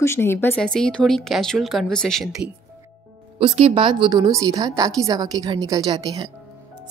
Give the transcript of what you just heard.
कुछ नहीं, बस ऐसे ही थोड़ी कैजुअल कन्वर्सेशन थी। उसके बाद वो दोनों सीधा ताकीज़ावा के घर निकल जाते हैं।